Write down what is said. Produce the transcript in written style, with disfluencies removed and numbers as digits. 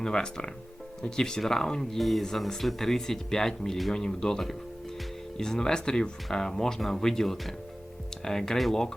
Інвестори, які в seed раунді занесли 35 мільйонів доларів. Із інвесторів можна виділити Greylock.